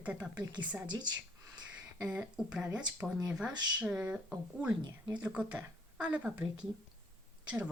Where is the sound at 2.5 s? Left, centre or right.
Centre.